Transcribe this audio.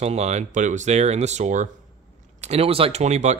online, but it was there in the store, and it was like 20 bucks.